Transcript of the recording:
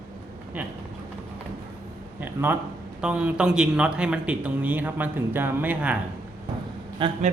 เนี่ยน็อตต้องยิงน็อตให้มันติดตรงนี้ครับ มันถึงจะไม่ห่าง อ่ะไม่